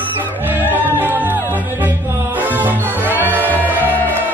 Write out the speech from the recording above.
Era Unión Americana.